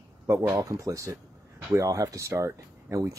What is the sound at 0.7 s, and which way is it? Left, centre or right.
Speech, right.